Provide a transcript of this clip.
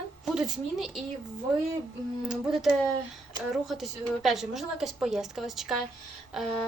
Будуть зміни, і ви будете рухатись, опять же, можливо, якась поїздка вас чекає.